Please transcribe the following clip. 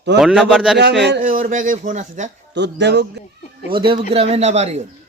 Phone number জানিস নে? ওর ব্যাগে ফোন আছে দেখ। তোর দেব ও দেবগ্রামে না বাড়ি ওর।